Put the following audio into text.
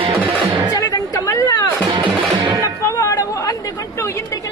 ಚಲದಂಕ ಮಲ್ಲ, ನಿನ್ನ ಪವಾಡವು ಅಂದಿಗುಂಟು ಇಂದಿಗೆ.